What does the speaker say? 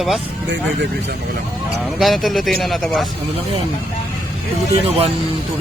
Boss? Hindi, sama ko lang. Ah, magkano itong Lutino na to, boss? Ano lang yan? Pilipino, 1, 2.